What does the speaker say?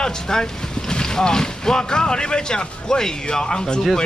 一台啊！外口你欲食鲑鱼哦，红猪。